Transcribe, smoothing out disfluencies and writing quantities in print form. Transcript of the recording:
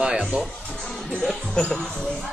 ーヤと。